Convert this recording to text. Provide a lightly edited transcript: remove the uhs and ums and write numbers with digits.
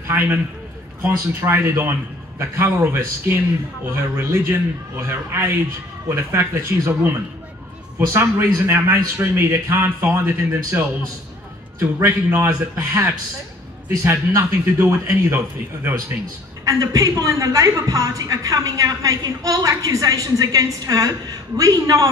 Payman concentrated on the colour of her skin or her religion or her age or the fact that she's a woman. For some reason, our mainstream media can't find it in themselves to recognise that perhaps this had nothing to do with any of those things. And the people in the Labor Party are coming out making all accusations against her. We know.